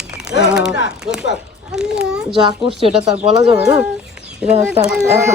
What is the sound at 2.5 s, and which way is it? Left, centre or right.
Speech, right.